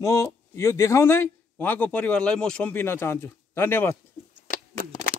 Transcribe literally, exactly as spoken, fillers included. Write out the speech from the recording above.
म यो देखाउँदै उहाँको परिवारलाई म सुम्पिन चाहन्छु। धन्यवाद।